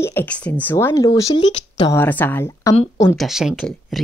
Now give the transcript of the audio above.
Die Extensorenloge liegt dorsal am Unterschenkel.